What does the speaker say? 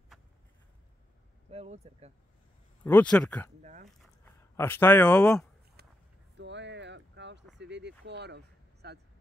To je lucerka. Lucerka? Da. A šta je ovo? To je, kao što se vidi, korov. Sad.